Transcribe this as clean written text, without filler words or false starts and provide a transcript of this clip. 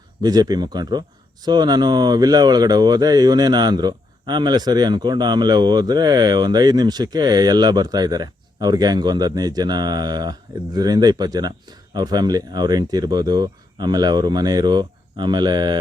BJP ಮುಖಂಡರು. So ನಾನು villa ಒಳಗಡೆ ಹೋದೆ, ಇವನೇನಾ ಅಂದರು. ಆಮೇಲೆ ಸರಿ ಅಂದ್ಕೊಂಡು ಆಮೇಲೆ ಹೋದರೆ ಒಂದು 5 ನಿಮಿಷಕ್ಕೆ ಎಲ್ಲ ಬರ್ತಾಯಿದ್ದಾರೆ. ಅವ್ರ ಗ್ಯಾಂಗ್ ಒಂದು 15 ಜನ ಇದರಿಂದ 20 ಜನ, ಅವ್ರ ಫ್ಯಾಮ್ಲಿ, ಅವ್ರ ಹೆಂಡ್ತಿ ಇರ್ಬೋದು, ಆಮೇಲೆ ಅವ್ರ ಮನೆಯವರು, ಆಮೇಲೆ.